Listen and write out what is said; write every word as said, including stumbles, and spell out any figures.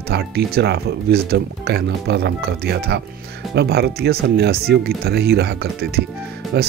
तथा teacher of wisdom कहना प्रारंभ कर दिया था। वह भारतीय सन्यासियों की तरह ही रहा करते थे। वह।